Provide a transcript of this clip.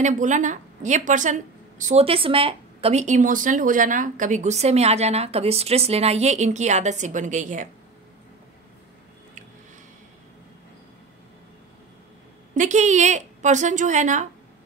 मैंने बोला ना, ये पर्सन सोते समय कभी इमोशनल हो जाना, कभी गुस्से में आ जाना, कभी स्ट्रेस लेना, ये इनकी आदत से बन गई है। देखिए ये पर्सन जो है ना,